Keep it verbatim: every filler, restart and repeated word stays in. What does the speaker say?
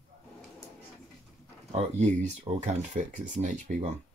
Or used or counterfeit, because it's an H P one.